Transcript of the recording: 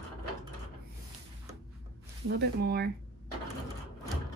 A little bit more.